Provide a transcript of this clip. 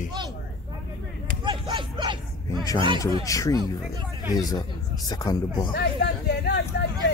In trying to retrieve his second ball.